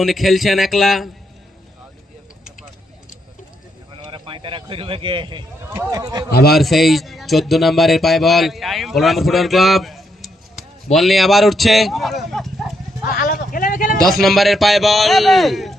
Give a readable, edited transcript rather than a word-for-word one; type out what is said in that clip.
উনি খেলছেন একলা। আবার সেই 14 নম্বরের পায়ে বল, বলরামপুর ফুটবল ক্লাব বল নিয়ে আবার উঠছে। 10 নম্বরের পায়ে বল।